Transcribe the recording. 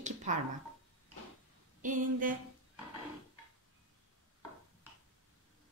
İki parmak eninde.